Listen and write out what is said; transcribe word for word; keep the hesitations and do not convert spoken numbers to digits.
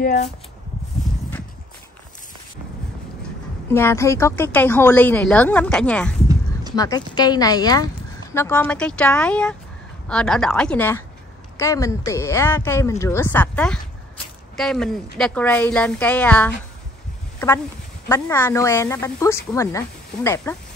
Yeah. Nhà Thi có cái cây holly này lớn lắm cả nhà. Mà cái cây này á, nó có mấy cái trái á, đỏ đỏ vậy nè. Cái mình tỉa, cây mình rửa sạch á, cái mình decorate lên cái cái bánh bánh Noel á, bánh bûche của mình á, cũng đẹp lắm.